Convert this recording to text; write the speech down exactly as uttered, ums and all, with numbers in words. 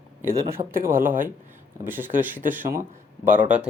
এজন্য সবথেকে ভালো হয় বিশেষ করে শীতের সময় বারোটা।